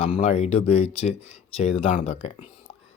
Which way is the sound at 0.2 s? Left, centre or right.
Left.